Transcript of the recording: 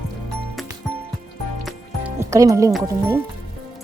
ఇక్కడే మళ్ళీ ఇంకోటి ఉంది.